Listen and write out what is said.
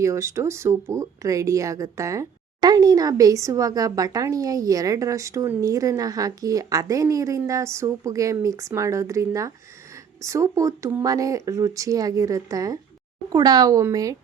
ಅಷ್ಟು soup ready ಆಗುತ್ತೆ. ಬಟಾಣಿನ ಬೇಯಿಸುವಾಗ ಬಟಾಣಿಯ 2ರಷ್ಟು ನೀರನ್ನು ಹಾಕಿ ಅದೇ ನೀರಿಂದ ಸೂಪಿಗೆ ಮಿಕ್ಸ್ ಮಾಡೋದ್ರಿಂದ ಸೂಪು ತುಂಬಾ ರುಚಿಯಾಗಿರುತ್ತೆ. ಕೂಡ ಒಮ್ಮೆ.